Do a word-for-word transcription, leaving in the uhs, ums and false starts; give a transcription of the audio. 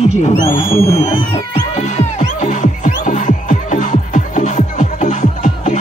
D J Uday in the mix.